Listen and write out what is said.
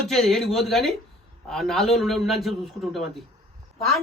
వచ్చేది ఏడికి పోదు కానీ ఆ 4 రోజులు ఉన్నాను చెప్పి చూసుకుంటూ ఉంటాం అంతే.